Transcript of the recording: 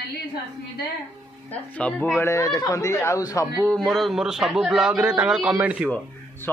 ସବୁବେଳେ ଦେଖନ୍ତି ଆଉ ସବୁ ମୋର ସବୁ ବ୍ଲଗରେ ତାଙ୍କର କମେଣ୍ଟ ଥିବ।